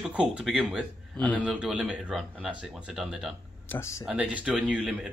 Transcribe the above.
Cool to begin with, and then they'll do a limited run, and that's it. Once they're done, they're done. That's it. And they just do a new limited.